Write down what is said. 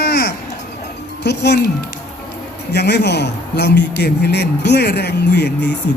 ก ทุกคน ยังไม่พอเรามีเกมให้เล่นด้วยแรงเหวี่ยงหนีสุญ